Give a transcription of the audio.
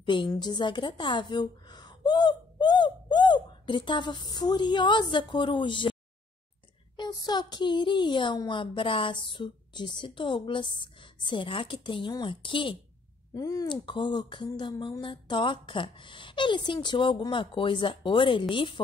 Bem desagradável. Gritava furiosa a coruja. Eu só queria um abraço, disse Douglas. Será que tem um aqui? Colocando a mão na toca. Ele sentiu alguma coisa orelífera.